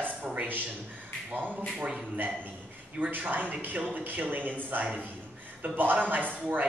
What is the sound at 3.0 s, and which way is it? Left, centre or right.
A man's voice, right.